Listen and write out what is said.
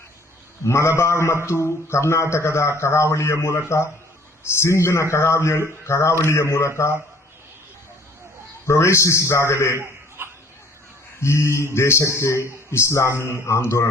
ಮಲಬಾರ್ ಮತ್ತು ಕರ್ನಾಟಕದ ಕರಾವಳಿಯ ಮೂಲಕ, ಸಿಂಧ್ನ ಕರಾವಳಿಯ ಮೂಲಕ ಪ್ರವೇಶಿಸಿದಾಗಲೇ ಈ ದೇಶಕ್ಕೆ ಇಸ್ಲಾಮಿ ಆಂದೋಲನ.